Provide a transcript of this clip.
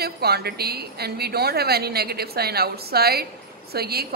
Quantity and we don't have any negative sign outside, so ये।